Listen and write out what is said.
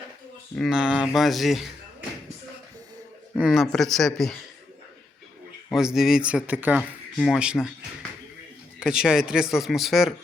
На базі, на прицепі. Ось дивіться, така мощна. Качає 300 атмосфер.